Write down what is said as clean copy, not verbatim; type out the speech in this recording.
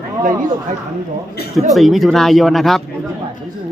14 มิถุนายนนะครับ